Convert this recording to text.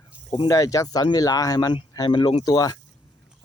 ผมได้จัดสรรเวลาให้มันลงตัว